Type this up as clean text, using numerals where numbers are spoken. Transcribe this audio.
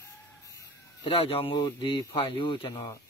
အဲဒါကြောင့်မို့ ဒီဖိုင်လေးကို ကျွန်တော်